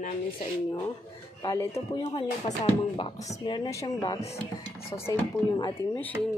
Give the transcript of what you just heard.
Namin sa inyo. Bale, ito po yung kanyang kasamang box. Meron na siyang box. So, safe po yung ating machine.